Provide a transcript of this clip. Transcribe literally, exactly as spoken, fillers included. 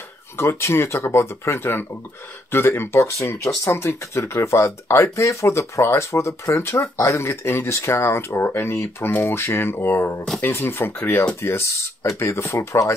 Continue to talk about the printer and do the unboxing. Just something to clarify. I pay for the price for the printer. I don't get any discount or any promotion or anything from Creality. Yes, I pay the full price.